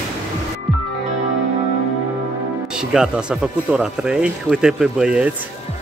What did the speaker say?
Și gata, s-a făcut ora 3, uite pe băieți.